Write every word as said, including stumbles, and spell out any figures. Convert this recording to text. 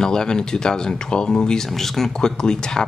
eleven and two thousand twelve movies. I'm just gonna quickly tap.